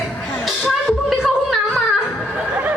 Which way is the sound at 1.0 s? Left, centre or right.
Centre.